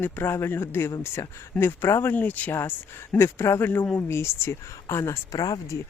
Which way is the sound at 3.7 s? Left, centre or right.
Left.